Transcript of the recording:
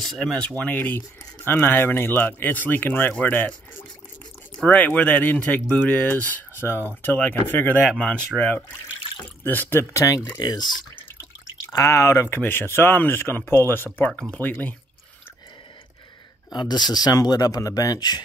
MS180, I'm not having any luck. It's leaking right where that intake boot is. So till I can figure that monster out, this dip tank is out of commission. So I'm just going to pull this apart completely. I'll disassemble it up on the bench.